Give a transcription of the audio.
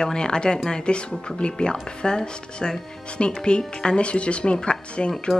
On it. I don't know, this will probably be up first, so sneak peek. And this was just me practicing drawing.